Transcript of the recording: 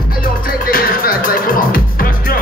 Hey, yo, take their ass back, like, come on. Let's go.